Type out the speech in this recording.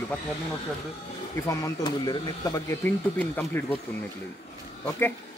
10-15 ವರ್ಷದ್ದು ಈ ಫಾರ್ಮ್ ಅಂತೊಂದು ಉಲ್ಲೇರು. ನೆತ್ತ ಬಗ್ಗೆ pin to pin complete ಗೊತ್ತು ಮೆಕ್ಲಿಗೆ. ಓಕೆ.